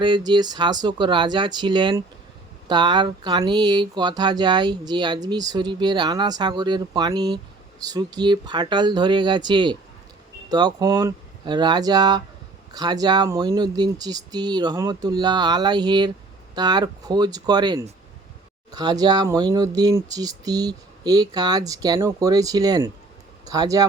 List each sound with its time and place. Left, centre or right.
0.0 s speech: centre